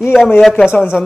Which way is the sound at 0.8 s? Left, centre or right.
Centre.